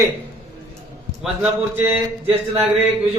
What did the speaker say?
वजनापूरचे ज्येष्ठ नागरिक विजू.